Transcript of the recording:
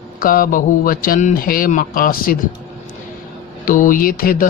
का बहुवचन है मक़ासिद। तो ये थे 10।